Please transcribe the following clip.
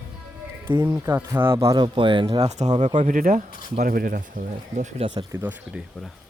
3 কাঠা 12 পয়েন্ট। রাস্তা হবে কয় ফিট এটা? 12 ফিটের রাস্তা হবে, 10 ফিট আছে আর কি, 10 ফিটই পুরা।